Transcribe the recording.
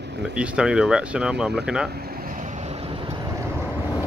In the easterly direction I'm looking at.